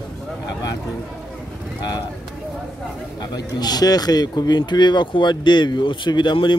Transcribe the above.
Abantu abajjumbiza. Sheekhe, ku bintu bye bakuwadde ebyo osuubira mulimu.